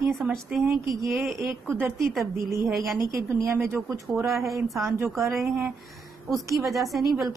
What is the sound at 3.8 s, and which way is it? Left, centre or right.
Speech, right.